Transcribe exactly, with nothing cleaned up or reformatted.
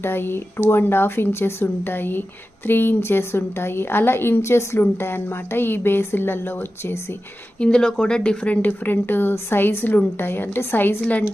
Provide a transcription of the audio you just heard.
ఉంటాయి, two and half inches ఉంటాయి, three inches ఉంటాయి, అలా ఇంచెస్లు ఉంటాయి అన్నమాట ఈ బేసిళ్ళల్లో వచ్చేసి. ఇందులో కూడా డిఫరెంట్ డిఫరెంట్ సైజులు ఉంటాయి. అంటే సైజులు అంటే.